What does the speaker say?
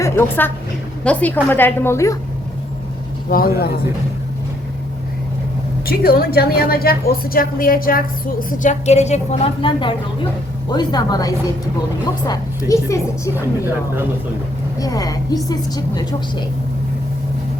Yoksa nasıl yıkama derdim oluyor? Vallahi. Çünkü onun canı yanacak, o sıcaklayacak, su sıcak gelecek falan filan derdi oluyor. O yüzden bana eziyet gibi oluyor. Yoksa hiç sesi çıkmıyor. Nasıl Yeah, hiç sesi çıkmıyor. Çok şey.